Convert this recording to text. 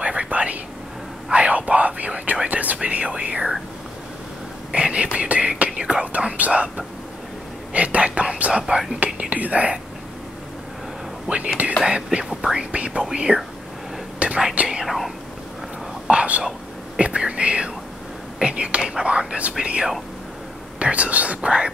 Everybody, I hope all of you enjoyed this video here. And if you did, can you go thumbs up? Hit that thumbs up button, can you do that? When you do that, it will bring people here to my channel. Also, if you're new and you came along this video, there's a subscribe.